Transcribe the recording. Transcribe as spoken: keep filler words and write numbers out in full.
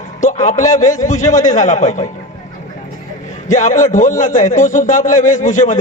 तो आपल्या वेशभूषेमध्ये झाला पाहिजे. जे आपला ढोल नाच आहे तो सुद्धा आपल्या वेशभूषेमध्ये.